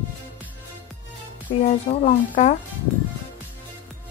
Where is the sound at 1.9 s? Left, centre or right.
Left.